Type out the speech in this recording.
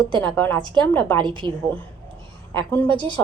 করতে না, কারণ আজকে আমরা বাড়ি ফিরবো। এখন বাজে।